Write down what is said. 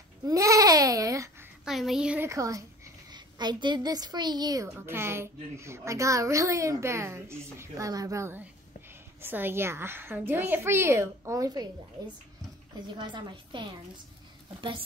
Nay! I'm a unicorn. I did this for you, okay? I got really embarrassed by my brother. So yeah, I'm doing it for you. Only for you guys. Because you guys are my fans. The best.